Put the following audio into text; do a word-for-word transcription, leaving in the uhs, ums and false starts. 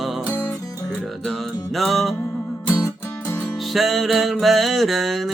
그러던 너 사랑 말하는.